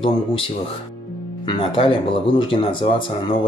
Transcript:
Дом Гусевых. Наталья была вынуждена отзываться на новое.